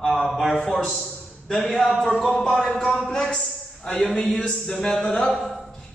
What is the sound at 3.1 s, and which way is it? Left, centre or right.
A man's voice, centre.